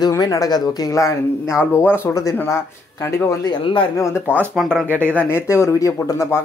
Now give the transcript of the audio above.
எதுவுமே நடக்காது, ஓகேங்களா? நான் ஓவராக சொல்கிறது என்னென்னா, கண்டிப்பாக வந்து எல்லாருமே வந்து பாஸ் பண்ணுறோம் கேட்டது தான். நேற்றே ஒரு வீடியோ போட்டிருந்தேன்.